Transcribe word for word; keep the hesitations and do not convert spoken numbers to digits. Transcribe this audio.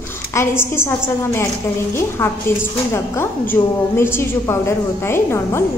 And इसके साथ साथ हम ऐड करेंगे हाफ टी स्पून आपका जो मिर्ची जो पाउडर होता है नॉर्मल।